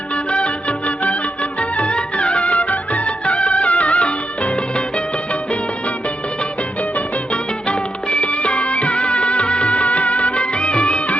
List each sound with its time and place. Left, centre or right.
0.3 s music: left
7.7 s music: left